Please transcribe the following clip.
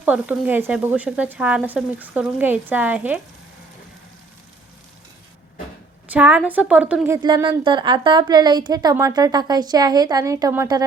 परतून घ्यायचं आहे. बघू शकता, छान असं मिक्स करून घ्यायचं आहे. छान असं परतून घेतल्यानंतर आता आपल्याला इथे टमाटर टाकायचे आहेत आणि टमाटर.